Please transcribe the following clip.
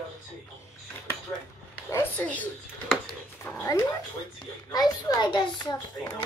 This is fun. I swear this is a